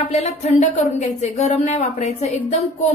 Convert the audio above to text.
आपल्याला थंड करून घ्यायचंय, गरम नाही वापरायचं, एकदम.